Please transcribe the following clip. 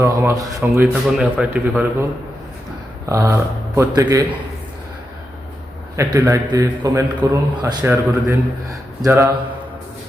আমার সঙ্গেই থাকুন, FITV Farikul. আর প্রত্যেকে একটি লাইক দিয়ে কমেন্ট করুন আর শেয়ার করে দিন। যারা।